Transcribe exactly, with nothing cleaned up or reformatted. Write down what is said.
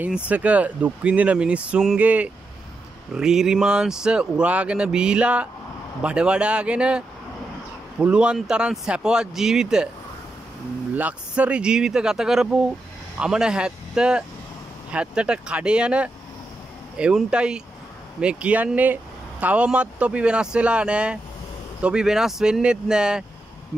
අහිංසක දුක් විඳින මිනිස්සුන්ගේ රීරි මාංශ උරාගෙන බීලා බඩ වඩාගෙන පුළුවන් තරම් සැපවත් ජීවිත, ලක්සරි ජීවිත ගත කරපු අමන හැත්ත හැත්තට කඩේ යන එවුන්ටයි මේ කියන්නේ. තවමත් තොපි වෙනස් වෙලා නෑ. තොපි වෙනස් වෙන්නෙත් නෑ.